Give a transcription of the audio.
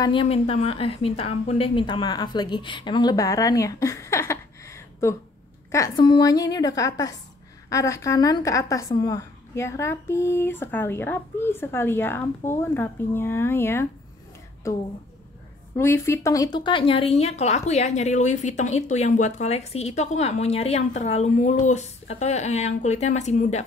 Minta ampun deh, minta maaf lagi. Emang lebaran ya. Tuh, Kak, semuanya ini udah ke atas. Arah kanan ke atas semua. Ya, rapi sekali, rapi sekali ya ampun rapinya ya. Tuh. Louis Vuitton itu Kak nyarinya, kalau aku ya nyari Louis Vuitton itu yang buat koleksi itu aku nggak mau nyari yang terlalu mulus atau yang kulitnya masih muda.